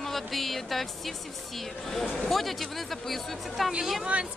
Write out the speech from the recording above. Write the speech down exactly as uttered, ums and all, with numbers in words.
Молоді, да, всі, всі, всі. Ходять і вони записуються там. І їм.